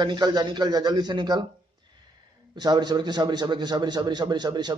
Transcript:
निकल जा, निकल जा, जल्दी से निकल। सबरी सबरी सबरी सबरी सबरी सबरी सबरी सबरी।